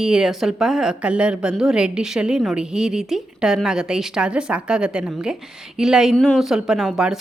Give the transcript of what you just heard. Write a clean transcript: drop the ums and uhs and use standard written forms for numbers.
ಸ್ವಲ್ಪ ಕಲರ್ ಬಂದು ರೆಡ್ಡಿಶಲ್ಲಿ ನೋಡಿ ಈ ರೀತಿ ಟರ್ನ್ ಆಗುತ್ತೆ. ಇಷ್ಟಾದರೆ ಸಾಕಾಗುತ್ತೆ ನಮಗೆ. ಇಲ್ಲ ಇನ್ನೂ ಸ್ವಲ್ಪ ನಾವು.